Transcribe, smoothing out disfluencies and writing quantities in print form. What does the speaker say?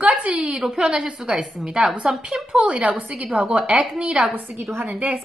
가지로 표현하실 수가 있습니다. 우선 pimple이라고 쓰기도 하고 acne라고 쓰기도 하는데.